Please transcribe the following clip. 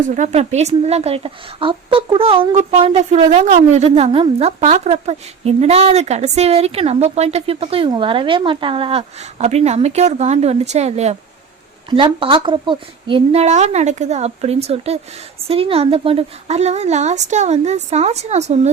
சொல்கிறேன். அப்புறம் பேசுனதெல்லாம் கரெக்டாக. அப்போ கூட அவங்க பாயிண்ட் ஆஃப் வியூவில் தாங்க அவங்க இருந்தாங்க. தான் பார்க்குறப்ப என்னடா அது கடைசி வரைக்கும் நம்ம point of view பக்கம் இவங்க வரவே மாட்டாங்களா அப்படின்னு நமக்கே ஒரு காண்டு வந்துச்சா இல்லையா? எல்லாம் பார்க்குறப்போ என்னடா நடக்குது அப்படின்னு சொல்லிட்டு சரி நான் அந்த பாயிண்ட் அதில் வந்து லாஸ்ட்டாக வந்து சாச்சனா சொன்னது.